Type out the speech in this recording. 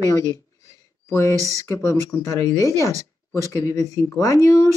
Me oye. Pues, ¿qué podemos contar hoy de ellas? Pues que viven 5 años.